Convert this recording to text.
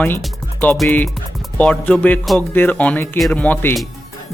তবে পর্যবেক্ষকদের অনেকের মতে।